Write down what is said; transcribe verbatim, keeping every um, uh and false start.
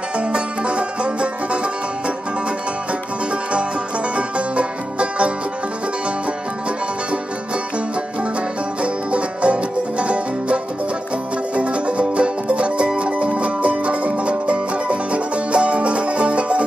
(no speech)